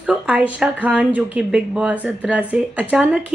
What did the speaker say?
तो आयशा खान जो कि बिग बॉस 17 से अचानक ही।